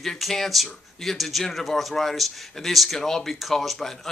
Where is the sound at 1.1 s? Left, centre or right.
Centre.